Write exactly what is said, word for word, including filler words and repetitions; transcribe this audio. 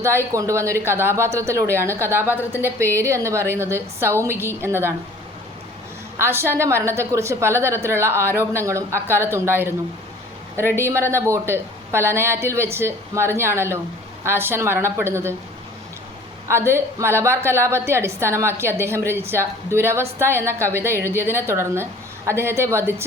പുതുതായി കൊണ്ടുവന്നൊരു കഥാപാത്രത്തിലൂടെയാണ്. കഥാപാത്രത്തിന്റെ പേര് എന്ന് പറയുന്നത് സൗമികി എന്നതാണ്. ആശാന്റെ മരണത്തെക്കുറിച്ച് പലതരത്തിലുള്ള ആരോപണങ്ങളും അക്കാലത്തുണ്ടായിരുന്നു. റെഡീമർ എന്ന ബോട്ട് പലനയാറ്റിൽ വെച്ച് മറിഞ്ഞാണല്ലോ ആശാൻ മരണപ്പെടുന്നത്. അത് മലബാർ കലാപത്തെ അടിസ്ഥാനമാക്കി അദ്ദേഹം രചിച്ച ദുരവസ്ഥ എന്ന കവിത എഴുതിയതിനെ തുടർന്ന് അദ്ദേഹത്തെ വധിച്ച.